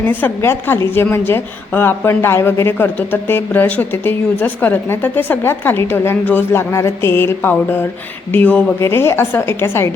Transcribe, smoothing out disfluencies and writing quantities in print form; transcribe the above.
आणि सगळ्यात खाली जे म्हणजे आपण डाय वगैरे करतो तर ते ब्रश होते, ते यूजच करत नाही, तर ते सगळ्यात खाली ठेवले. आणि रोज लागणारं तेल, पावडर, डिओ वगैरे हे असं एका साईड.